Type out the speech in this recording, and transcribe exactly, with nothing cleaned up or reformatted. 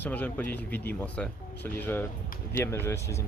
Możemy powiedzieć vidimo se, czyli że wiemy, że się z nim.